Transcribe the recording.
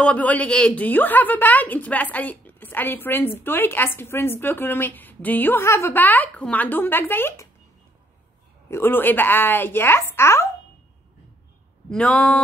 هو بيقول لك إيه؟ Do you have a bag؟ انت بقى اسالي friends بتوعك، ask friends بتوعك، يقول لهم إيه؟ Do you have a bag؟ هم عندهم bag زيك؟ يقولوا إيه بقى؟ Yes أو no.